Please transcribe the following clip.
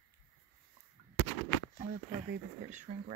All the poor babies get shrink wrapped.